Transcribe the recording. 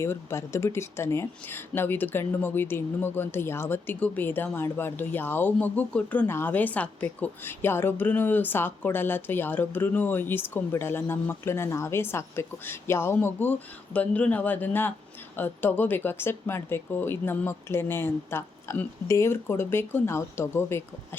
ದೇವ್ರು ಬರೆದು ಬಿಟ್ಟಿರ್ತಾನೆ. ನಾವು ಇದು ಗಂಡು ಮಗು, ಇದು ಹೆಣ್ಣು ಮಗು ಅಂತ ಯಾವತ್ತಿಗೂ ಭೇದ ಮಾಡಬಾರ್ದು. ಯಾವ ಮಗು ಕೊಟ್ಟರು ನಾವೇ ಸಾಕಬೇಕು. ಯಾರೊಬ್ರೂ ಸಾಕ್ಕೊಡಲ್ಲ ಅಥವಾ ಯಾರೊಬ್ರೂ ಈಸ್ಕೊಂಬಿಡಲ್ಲ. ನಮ್ಮ ಮಕ್ಕಳನ್ನ ನಾವೇ ಸಾಕಬೇಕು. ಯಾವ ಮಗು ಬಂದರೂ ನಾವು ಅದನ್ನು ತಗೋಬೇಕು, ಅಕ್ಸೆಪ್ಟ್ ಮಾಡಬೇಕು, ಇದು ನಮ್ಮ ಮಕ್ಕಳೇ ಅಂತ. ದೇವ್ರು ಕೊಡಬೇಕು, ನಾವು ತಗೋಬೇಕು.